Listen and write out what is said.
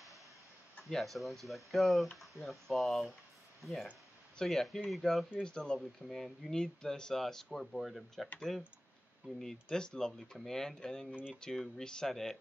Yeah, so once you let go, you're going to fall. Yeah. So yeah, here you go. Here's the lovely command. You need this scoreboard objective. You need this lovely command, and then you need to reset it.